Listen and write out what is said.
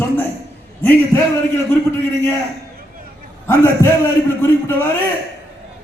சொன்னேன். நீங்க தேர்தல் அறிக்கையில குறிப்பிட்டிருக்கிறீங்க. அந்த தேர்தல் அறிக்கையில் குறிப்பிட்டவாறு.